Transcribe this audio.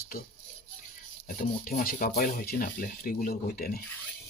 आता मोठे मासे कापायला व्हायचे ना आपल्या रेग्युलर कोयत्याने.